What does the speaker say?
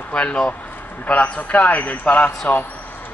Quello, il Palazzo Caide, il Palazzo